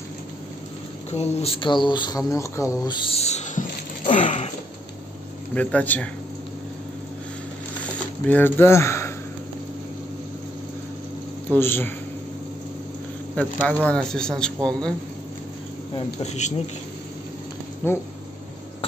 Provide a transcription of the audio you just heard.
Kalus, kalus, hamma yoq kalus. Bu yerdachi? Bu yerda тоже это название esdan chiqib qoldi. Bitta хищник. Ну.